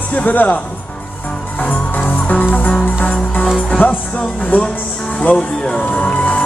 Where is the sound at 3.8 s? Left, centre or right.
Left.